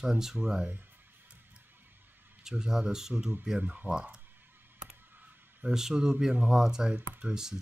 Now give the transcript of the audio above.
算出来就是它的速度变化，而速度变化在对时。